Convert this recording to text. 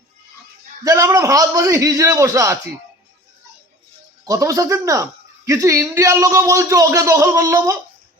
যেন আমরা ভারতবর্ষে হিজড়ে বসে আছি। কত বসে আছেন না, কিছু ইন্ডিয়ার লোকও বলছে ওকে দখল করে নেবো।